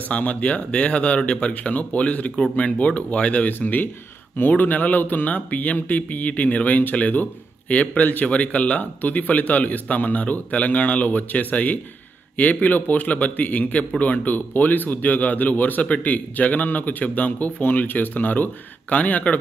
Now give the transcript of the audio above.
సామర్థ్య, దేహదారుఢ్య పరీక్షలను police recruitment board వాయిదా వేసింది. 3 నెలలవుతున్న PMT, PET నిర్వహించలేదు. ఏప్రిల్ చివరికల్లా తుది ఫలితాలు ఇస్తామన్నారు. తెలంగాణలో వచ్చేశాయి. ఏపీలో పోస్టుల భర్తీ ఇంకెప్పుడు అంటూ పోలీసు ఉద్యోగాదులు వరుసపెట్టి జగనన్నకు చెప్దాంకు ఫోన్లు చేస్తున్నారు. కానీ అక్కడ